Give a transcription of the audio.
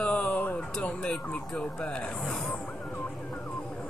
No, don't make me go back.